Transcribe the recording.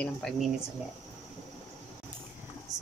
Ng 5 minutes ulit.